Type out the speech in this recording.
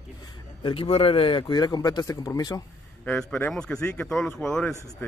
¿El equipo acudirá completo a este compromiso? Esperemos que sí, que todos los jugadores